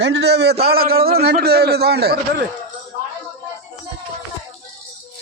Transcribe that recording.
90 DB ತಾಳ ಕೇಳಿದ್ರೆ 90 DB ತಗೊಂಡೆ.